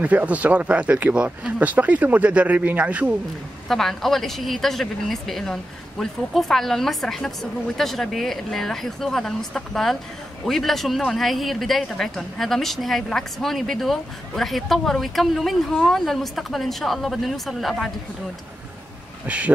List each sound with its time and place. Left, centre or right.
0.0 s speech: centre
3.6 s a woman's voice: centre
19.2 s speech: centre